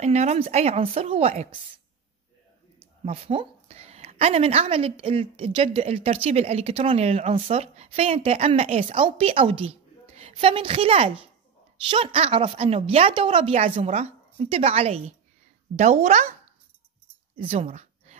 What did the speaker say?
أن رمز أي عنصر هو X، مفهوم؟ أنا من أعمل الترتيب الإلكتروني للعنصر فينتهي أما S أو P أو D. فمن خلال شلون أعرف أنه بيا دورة بيا زمرة؟ انتبه علي، دورة زمرة.